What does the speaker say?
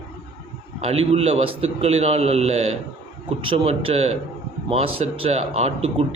அழிவுள்ள வஸ்துக்களினாலல்ல, குற்றமற்ற மாசற்ற ஆட்டுக்குட்டி.